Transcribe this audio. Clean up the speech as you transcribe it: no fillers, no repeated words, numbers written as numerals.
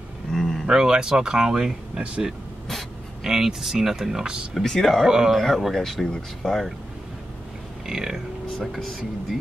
Bro, I saw Conway. That's it. I ain't need to see nothing else. Let me see the artwork. The artwork actually looks fire. Yeah. It's like a CD.